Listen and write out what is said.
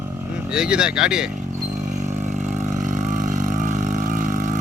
ಹೇಗಿದೆ ಗಾಡಿ?